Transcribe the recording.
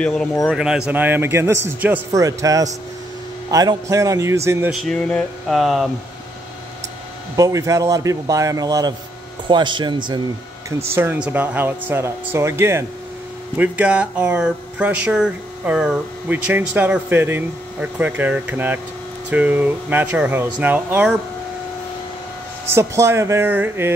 A little more organized than I am. Again, this is just for a test. I don't plan on using this unit, but we've had a lot of people buy them and a lot of questions and concerns about how it's set up. So again, we've got our pressure, or we changed out our fitting, our QuickAir Connect, to match our hose. Now our supply of air